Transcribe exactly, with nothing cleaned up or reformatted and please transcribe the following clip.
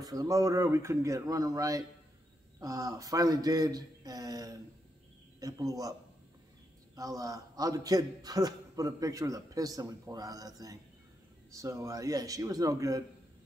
For the motor. We couldn't get it running right. Uh, finally did, and it blew up. I'll, uh, I'll have the kid put a, put a picture of the piston we pulled out of that thing. So, uh, yeah, she was no good.